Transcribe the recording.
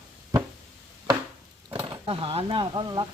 ทหารน่ะเขารัก